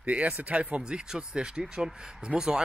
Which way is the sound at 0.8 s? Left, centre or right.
Right.